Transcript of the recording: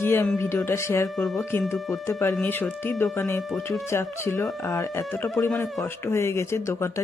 গিয়ে আমি ভিডিওটা শেয়ার করব, কিন্তু করতে পারিনি। সত্যি দোকানে প্রচুর চাপ ছিল আর এতটা পরিমাণে কষ্ট হয়ে গেছে দোকানটা।